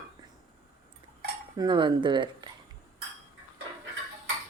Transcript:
ഒന്ന് വെന്ത് വരട്ടെ.